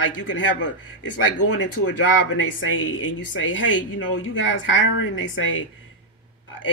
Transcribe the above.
Like you can have it's like going into a job and they say, and you say, hey, you know, you guys hiring? And they say,